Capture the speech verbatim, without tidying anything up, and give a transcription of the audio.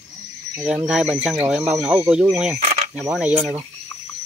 Rồi em thay bình xăng rồi em bao nổ cô chú luôn nha. Nè bỏ này vô nè con.